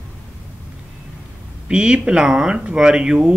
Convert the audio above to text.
Pea plant were used.